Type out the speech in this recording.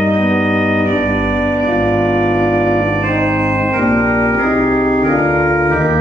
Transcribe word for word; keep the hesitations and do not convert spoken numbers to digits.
(no speech)